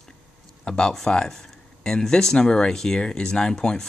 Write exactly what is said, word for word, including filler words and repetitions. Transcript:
About five. And this number right here is nine point